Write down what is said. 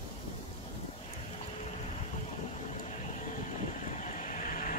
(no speech)